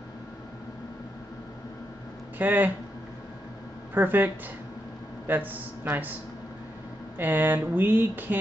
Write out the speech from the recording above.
Okay, perfect. That's nice. And we